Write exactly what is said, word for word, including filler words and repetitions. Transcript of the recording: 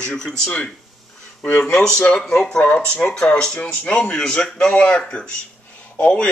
As you can see. We have no set, no props, no costumes, no music, no actors. All we